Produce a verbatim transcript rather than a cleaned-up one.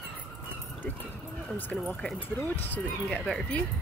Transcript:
I'm just going to walk out into the road so that you can get a better view.